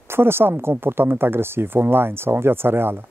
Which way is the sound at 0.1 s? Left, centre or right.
Right.